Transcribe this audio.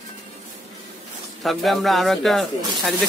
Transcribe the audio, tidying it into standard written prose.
থাকবে আমরা আরো একটা শাড়ি।